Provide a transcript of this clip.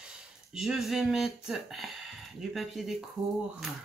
Je vais mettre du papier déco.